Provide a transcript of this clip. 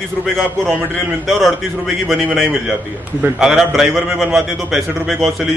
30 रुपए का आपको रॉ मटेरियल मिलता है और 38 रुपए की बनी बनाई मिल जाती है। अगर आप ड्राइवर में बनवाते हैं तो 65 रुपए कॉस्ट चली।